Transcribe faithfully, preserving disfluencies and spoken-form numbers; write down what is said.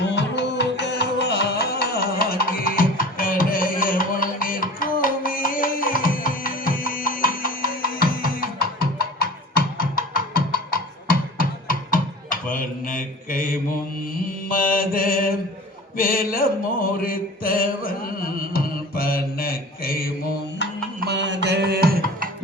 முருகவாகி கடைய முன் நிற்குமே. பணக்கை மும்மத வேலமுறித்தவன், பணக்கை மும்மத.